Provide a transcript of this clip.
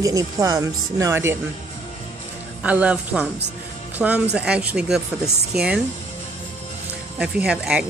Get any plums? No, I didn't. I love plums. Plums are actually good for the skin. If you have acne.